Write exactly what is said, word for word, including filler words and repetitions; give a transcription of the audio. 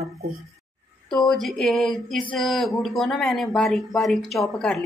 आपको। तो इस गुड़ को ना मैंने बारीक बारीक चॉप कर।